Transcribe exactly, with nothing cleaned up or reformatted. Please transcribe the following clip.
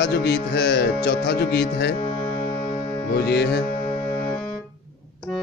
जो गीत है, चौथा जो गीत है वो ये है।